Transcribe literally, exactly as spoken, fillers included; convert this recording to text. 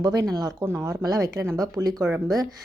ரொம்பவே நல்லாயிருக்கும். நார்மலாக வைக்கிற நம்ம புளிக்குழம்பு.